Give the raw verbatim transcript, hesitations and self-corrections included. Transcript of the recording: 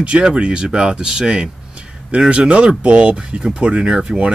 Longevity is about the same. Then there's another bulb you can put in there if you want.